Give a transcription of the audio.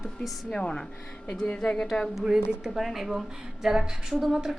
পিছলেও না। এই যে জায়গাটা ঘুরে দেখতে পারেন এবং যারা শুধুমাত্র।